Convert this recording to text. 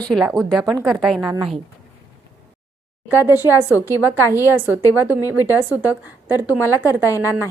उद्यापन करता येणार नाही. एकादशी असो किंवा काहीही असो, तेव्हा तुम्ही विठ्ठल सुतक तर तुम्हाला करता येणार नाही.